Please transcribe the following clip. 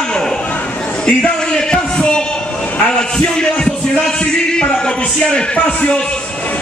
Y darle paso a la acción de la sociedad civil para propiciar espacios.